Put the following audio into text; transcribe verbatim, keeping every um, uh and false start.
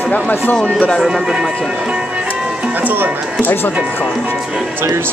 Forgot my phone, but I remembered my camera. That's all that matters. I just left it in the car. So. So you're just